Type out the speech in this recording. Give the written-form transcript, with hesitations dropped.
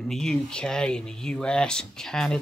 In the UK, in the US, and Canada.